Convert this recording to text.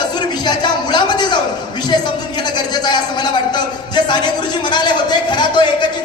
नसून विषयाच्या मुळामध्ये जाऊन विषय समजून घेणं गरजेचं आहे असं मला वाटतं. जे साने गुरुजी म्हणाले होते, खरा तो एकच.